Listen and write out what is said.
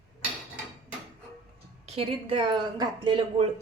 खिरीत घातलेलं गूळ.